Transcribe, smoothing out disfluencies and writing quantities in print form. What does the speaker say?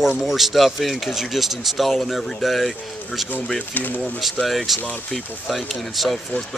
More stuff in because you're just installing every day. There's going to be a few more mistakes, a lot of people thinking and so forth.